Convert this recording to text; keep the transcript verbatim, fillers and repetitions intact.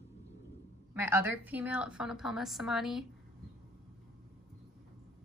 My other female Aphonopelma seemanni.